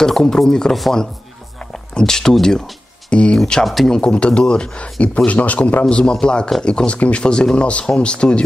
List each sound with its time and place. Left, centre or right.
0.0 s speech: centre
1.6 s a sound: centre
3.3 s speech: centre
3.9 s speech: centre
5.9 s speech: centre